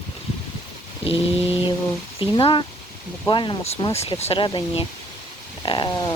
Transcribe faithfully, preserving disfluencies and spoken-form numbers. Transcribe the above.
І війна в буквальному смислі всередині.